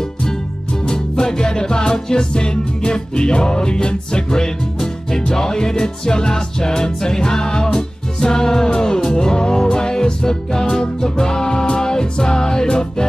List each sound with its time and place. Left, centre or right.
0.8 s music: left